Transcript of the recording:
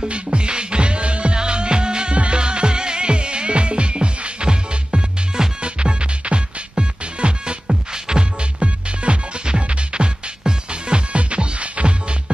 Take me, 'cause I'm in need of temptation.